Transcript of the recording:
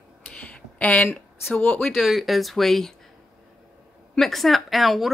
And so what we do is we mix up our water.